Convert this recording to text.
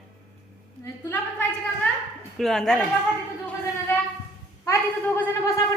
तुला पण पाहिजे का ग? इकडं अंधार आहे. बसा तिथं दोघं जण जा. काय तिथं दोघं जण बसा.